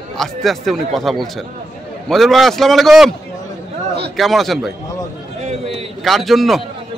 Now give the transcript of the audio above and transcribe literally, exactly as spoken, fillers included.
আস্তে আস্তে উনি কথা বলছেন। মজুর ভাই, আসসালামু আলাইকুম, কেমন আছেন ভাই? কার জন্য?